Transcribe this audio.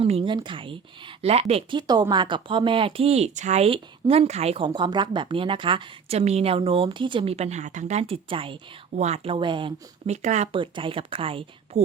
มีเงื่อนไข และเด็กที่โตมากับพ่อแม่ที่ใช้เงื่อนไขของความรักแบบนี้นะคะ จะมีแนวโน้มที่จะมีปัญหาทางด้านจิตใจ หวาดระแวง ไม่กล้าเปิดใจกับใคร